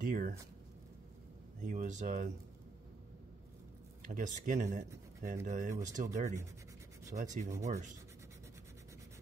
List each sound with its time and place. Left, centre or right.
0.0 s a sound: right
1.6 s speech: right
4.0 s speech: right